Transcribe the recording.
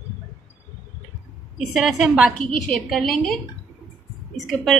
इस तरह से हम बाकी की शेप कर लेंगे। इसके ऊपर।